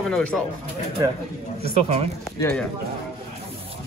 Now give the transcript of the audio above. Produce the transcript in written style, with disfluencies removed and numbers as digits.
Another self. Yeah. Is it still filming? Yeah.